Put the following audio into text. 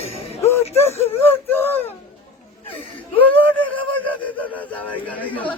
কোনো টাকা পয়সা দিত না, জামাই।